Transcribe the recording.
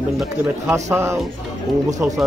من مكتبات خاصة ومستوصف.